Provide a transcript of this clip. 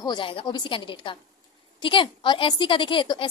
हो जाएगा OBC candidate का, ठीक है। और एससी का देखें तो।